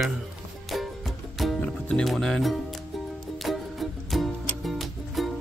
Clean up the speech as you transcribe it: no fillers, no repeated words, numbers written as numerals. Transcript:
I'm gonna put the new one in.